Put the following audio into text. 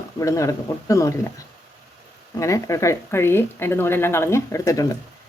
വിടുന്ന് കിടക്കും, ഒട്ടും നൂലില്ല. അങ്ങനെ കഴുകി അതിന്റെ നൂലെല്ലാം കളഞ്ഞ് എടുത്തിട്ടുണ്ട്.